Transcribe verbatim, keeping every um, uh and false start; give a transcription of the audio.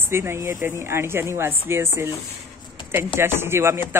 वाचली नाहीये त्यांनी आणि ज्यांनी वाचली असेल त्यांच्याशी जेव्हा मी आता.